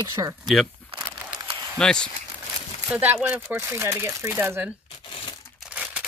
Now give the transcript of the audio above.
Sure. Yep. Nice. So that one, of course, we had to get 3 dozen.